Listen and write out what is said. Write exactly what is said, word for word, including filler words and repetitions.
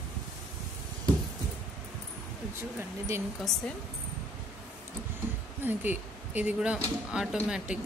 చూడండి, దీనికి వస్తే మనకి ఇది కూడా ఆటోమేటిక్.